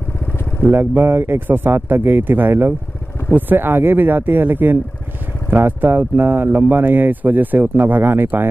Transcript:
लगभग 107 तक गई थी भाई लोग। उससे आगे भी जाती है लेकिन रास्ता उतना लंबा नहीं है, इस वजह से उतना भगा नहीं पाए।